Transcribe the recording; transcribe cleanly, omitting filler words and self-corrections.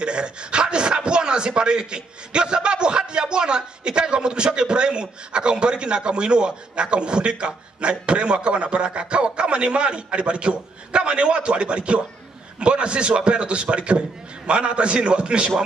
Milele. Ahadi za Bwana hazibariki. Ndio sababu ahadi ya Bwana ikaja kwa mtumishi wake Ibrahimu, akambariki na akamuinua na akamfunika, na Ibrahimu akawa na baraka, akawa kama ni mali alibarikiwa, kama ni watu alibarikiwa. Mbona sisi wapendwa tusibarikiwe? Maana hata sisi ni watumishi wa